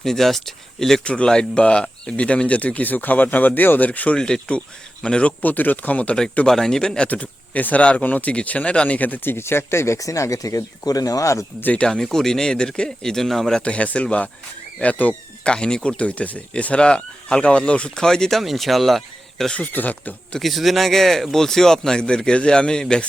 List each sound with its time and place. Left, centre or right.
0.0 s speech: centre
1.0 s speech: left
4.2 s speech: centre
5.4 s speech: left
6.4 s speech: centre
7.1 s speech: left
9.3 s speech: left
11.8 s speech: centre
13.6 s speech: left
15.4 s speech: centre
18.0 s speech: centre
19.5 s speech: left
20.4 s speech: centre